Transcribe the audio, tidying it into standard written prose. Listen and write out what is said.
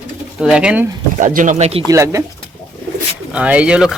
তো দেখেন তার জন্য আপনার কী কী লাগবে। আর এই যে হলো।